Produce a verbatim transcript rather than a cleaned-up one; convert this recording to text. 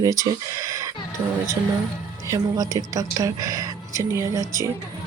গেছে, তো ওই জন্য হোমিওপ্যাথিক ডাক্তার কাছে নিয়ে যাচ্ছি।